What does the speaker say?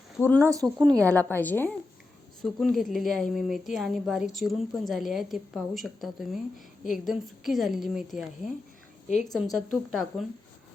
पूर्ण सुकून घ्यायला पाहिजे. सुकून घेतलेली आहे मी मेथी आणि बारीक चिरून पण झाली आहे, ते पाहू शकता तुम्ही. एकदम सुकी झालेली मेथी आहे. 1 चमचा तूप टाकून.